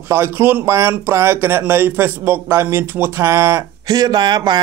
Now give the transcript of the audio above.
ដោយខ្លួនបានប្រើគណនី Facebook ដែលមានឈ្មោះថាហៀដា។